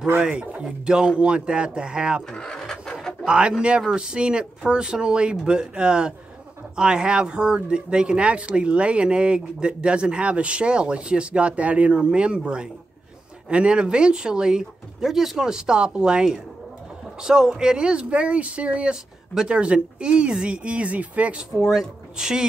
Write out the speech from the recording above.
Break. You don't want that to happen. I've never seen it personally, but I have heard that they can actually lay an egg that doesn't have a shell. It's just got that inner membrane. And then eventually, they're just going to stop laying. So it is very serious, but there's an easy, easy fix for it. Cheap.